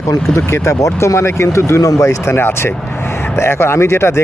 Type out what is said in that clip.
এখন কিন্তু ক্রেতা বর্তমানে কিন্তু 2 নম্বর স্থানে আছে। তা এখন আমি যেটা